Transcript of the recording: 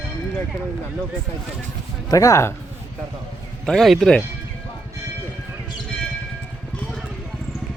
ತಗ ತಗ ಇದ್ರೆ.